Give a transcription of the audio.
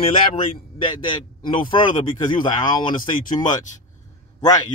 Elaborate that no further because he was like, I don't want to say too much. Right.